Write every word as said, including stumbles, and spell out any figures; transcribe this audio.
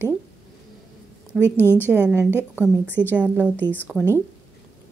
వీటిని ఏం చేయాలంటే ఒక మిక్సీ జార్లో తీసుకొని.